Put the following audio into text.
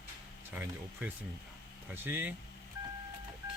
자, 이제 오프했습니다. 다시.